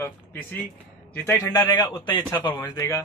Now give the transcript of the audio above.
PC जितना ही ठंडा रहेगा उतना ही अच्छा परफॉर्मेंस देगा।